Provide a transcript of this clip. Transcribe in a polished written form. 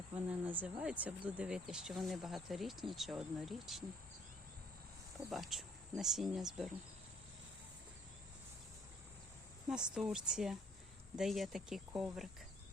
Вони називаються, буду дивитися, що вони багаторічні чи однорічні. Побачу, насіння зберу. Настурція дає такий коврик.